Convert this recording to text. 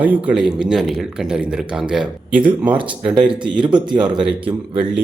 வாயுக்களையும் விஞ்ஞானிகள் கண்டறிந்திருக்காங்க. இது மார்ச் 2026 வரைக்கும் வெள்ளி,